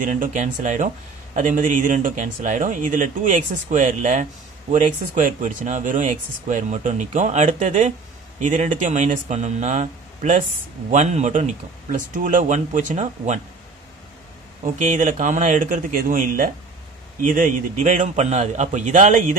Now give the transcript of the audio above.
ரெண்டும் கேன்சல் ஆகிடும். அதே மாதிரி இது ரெண்டும் கேன்சல் ஆகிடும். இதில் 2x ஸ்கொயரில் ஒரு எக்ஸ் ஸ்கொயர் போயிடுச்சுன்னா வெறும் எக்ஸ் ஸ்கொயர் மட்டும் நிற்கும். அடுத்தது இது ரெண்டுத்தையும் மைனஸ் பண்ணோம்னா ப்ளஸ் 1 மட்டும் நிற்கும். ப்ளஸ் 2ல் 1 போச்சுன்னா 1. ஓகே, இதில் காமனாக எடுக்கிறதுக்கு எதுவும் இல்லை. இதை இது டிவைடும் பண்ணாது. அப்போ இதால் இதை